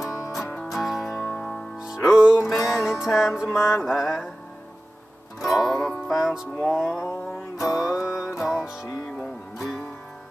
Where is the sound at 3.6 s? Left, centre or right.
Left.